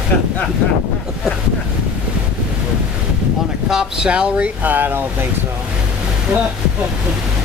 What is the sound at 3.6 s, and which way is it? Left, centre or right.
Speech, centre.